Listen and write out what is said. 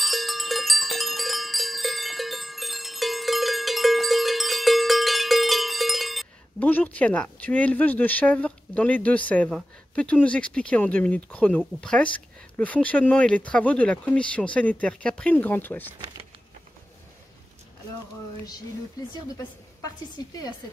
Bonjour Tiana, tu es éleveuse de chèvres dans les Deux-Sèvres. Peux-tu nous expliquer en 2 minutes chrono, ou presque, le fonctionnement et les travaux de la commission sanitaire caprine Grand Ouest? Alors, j'ai le plaisir de participer à cette